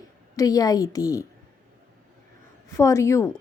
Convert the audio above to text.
ರಿಯಾಯಿತಿ. For you.